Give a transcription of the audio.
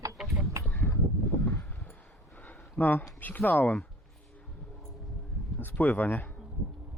No, psiknąłem. Spływa, nie?